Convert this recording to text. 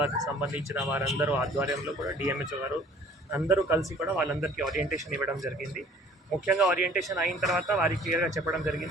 సంబంధించిన వారందరూ ఆధ్వర్యంలో కూడా డిఎంహెచ్ఓ గారు అందరూ కలిసి కూడా వాళ్ళందరికీ ఓరియంటేషన్ ఇవ్వడం జరిగింది. ముఖ్యంగా ఓరియంటేషన్ అయిన తర్వాత వారికి క్లియర్గా చెప్పడం జరిగింది.